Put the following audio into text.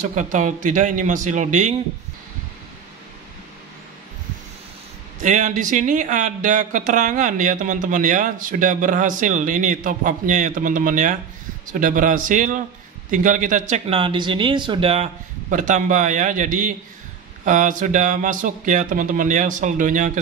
Atau tidak, ini masih loading. Ya, di sini ada keterangan ya teman-teman ya, sudah berhasil ini top up-nya ya teman-teman ya. Sudah berhasil, tinggal kita cek. Nah, di sini sudah bertambah ya, jadi sudah masuk ya teman-teman ya saldonya ke